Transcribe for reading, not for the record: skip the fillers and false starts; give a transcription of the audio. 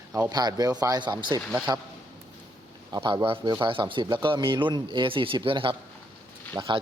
Alphard Vellfire 30 นะครับ Alphard Vellfire 30 แล้วก็มีรุ่น A40 ด้วยนะครับ ราคา